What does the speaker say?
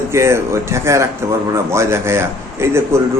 ঠেকায় রাখতে পারবে না, ভয় দেখায়া। এই যে করিডোর।